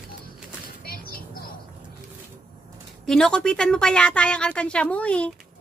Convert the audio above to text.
Kinukupitan mo pa yata yung alkansya mo eh.